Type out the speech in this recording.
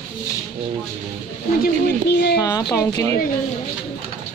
मुझे वो इतनी हाँ, पाँव के लिए।